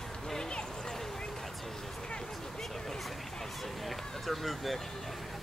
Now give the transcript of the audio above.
That's our move, Nick.